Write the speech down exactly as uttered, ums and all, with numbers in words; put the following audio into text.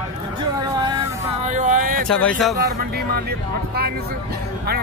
अच्छा भाई साहब। मंडी مان ورتا آهن.